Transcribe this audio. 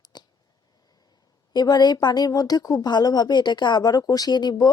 এবার এই পানির মধ্যে খুব ভালোভাবে এটাকে আবারও কষিয়ে নিব।